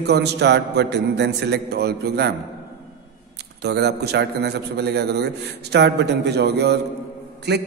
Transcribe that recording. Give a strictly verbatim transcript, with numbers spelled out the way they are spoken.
On start button, then select all program. तो अगर आपको स्टार्ट करना है, सबसे पहले क्या करोगे, स्टार्ट बटन पे जाओगे और क्लिक।